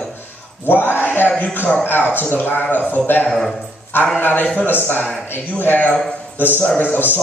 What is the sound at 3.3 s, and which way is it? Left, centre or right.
Speech, centre.